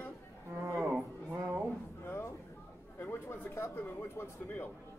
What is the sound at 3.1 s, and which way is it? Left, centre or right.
Speech, left.